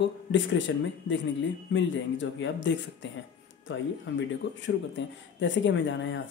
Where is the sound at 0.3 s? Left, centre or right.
Left.